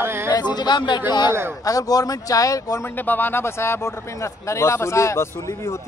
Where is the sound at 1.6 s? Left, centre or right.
Left.